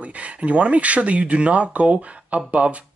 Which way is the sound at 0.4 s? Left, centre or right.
Right.